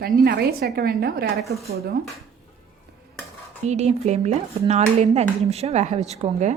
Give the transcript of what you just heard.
தண்ணி நிறைய சேர்க்க வேண்டாம், ஒரு அரை கப் போதும். மீடியம் ஃப்ளேமில் ஒரு 4லேருந்து 5 நிமிஷம் வேக வச்சுக்கோங்க.